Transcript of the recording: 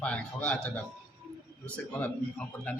ฝ่ายเขาก็อาจจะแบบ รู้สึกว่าแบบมีความกดดัน